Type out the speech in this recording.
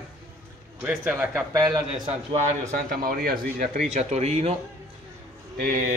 Questa è la cappella del santuario Santa Maria Ausiliatrice a Torino e